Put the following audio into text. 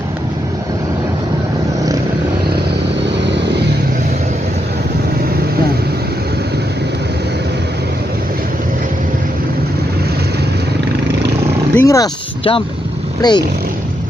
Yan. Dingras jump play.